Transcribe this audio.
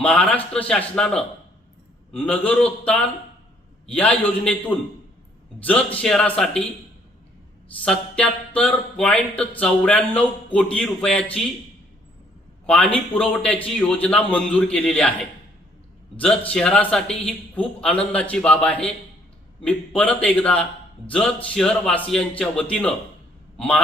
महाराष्ट्र शासनानं नगरोत्थान या योजनेतून जत शहरासाठी 77.94 कोटी रुपयाची पाणी पुरवठ्याची योजना मंजूर केलेली आहे. जत शहरासाठी ही खूप आनंदाची बाब आहे. मी परत एकदा जत शहरवासियांच्या वतीनं.